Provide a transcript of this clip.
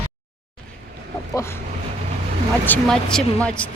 ಅಪ್ಪ, much much much.